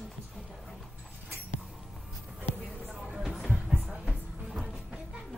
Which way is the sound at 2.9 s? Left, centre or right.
Centre.